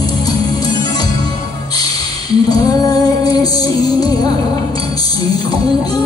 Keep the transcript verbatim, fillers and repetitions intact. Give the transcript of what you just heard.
无来的生命是空。